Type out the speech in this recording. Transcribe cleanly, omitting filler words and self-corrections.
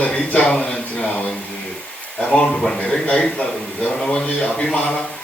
Reach ಆವನಂಚಿನ ಒಂಜಿ amount ಪಂಡೇರೆ ಐಟ್ ಒಂಜಿ ಅಭಿಮಾನ.